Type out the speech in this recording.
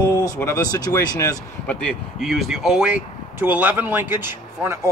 Whatever the situation is, but you use the 08 to 11 linkage for an